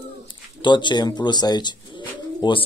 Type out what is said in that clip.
Tot ce e în plus aici o să